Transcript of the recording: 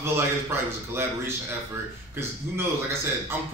Feel like it probably was a collaboration effort because who knows? Like I said, I'm